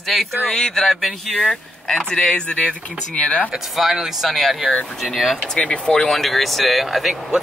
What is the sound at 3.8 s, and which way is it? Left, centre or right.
Speech, centre.